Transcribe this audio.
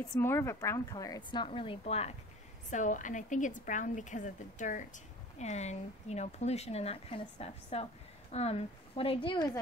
It's more of a brown color. It's not really black. So, and I think it's brown because of the dirt and, you know, pollution and that kind of stuff. So what I do is